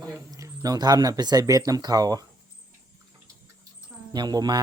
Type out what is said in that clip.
น้องทำน่ะไปใส่เบ็ดนำเขา ยังบ่มา